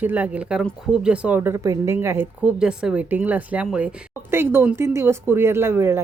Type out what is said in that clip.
लागेल, कारण खूप जास्त ऑर्डर पेंडिंग आहेत, खूप जास्त वेटिंगला असल्यामुळे फक्त एक 2-3 दिवस कुरिअरला वेळ लागेल.